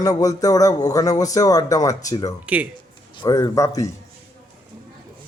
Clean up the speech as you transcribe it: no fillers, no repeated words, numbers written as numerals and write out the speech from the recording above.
বলতে ওরা ওখানে বসেও আড্ডা মারছিল। কে? ওই বাপি।